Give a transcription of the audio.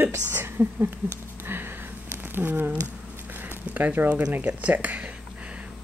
Oops. You guys are all gonna get sick.